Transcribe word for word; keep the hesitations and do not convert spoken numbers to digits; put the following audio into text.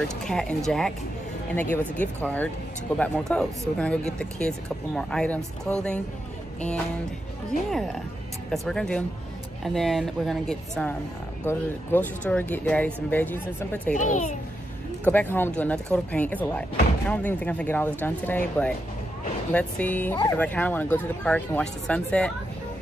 Cat and Jack, and they gave us a gift card to go buy more clothes. So we're gonna go get the kids a couple more items, clothing, and yeah, that's what we're gonna do. And then we're gonna get some, uh, go to the grocery store, get daddy some veggies and some potatoes. Go back home, do another coat of paint. It's a lot. I don't even think I'm gonna get all this done today, but let's see, because I kinda wanna go to the park and watch the sunset.